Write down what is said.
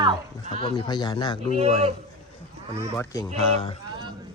นะครับก็มีพญานาคด้วย วันนี้บอสเก่งพา